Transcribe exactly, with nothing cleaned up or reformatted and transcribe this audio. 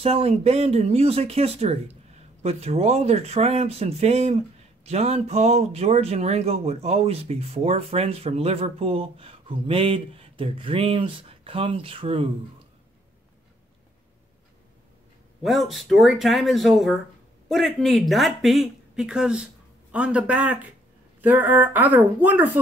Selling band in music history. But through all their triumphs and fame, John, Paul, George, and Ringo would always be four friends from Liverpool who made their dreams come true. Well, story time is over, but it need not be, because on the back there are other wonderful